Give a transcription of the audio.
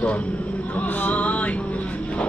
うまい。